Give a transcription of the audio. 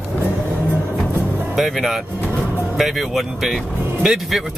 Maybe not. Maybe it wouldn't be. Maybe if it were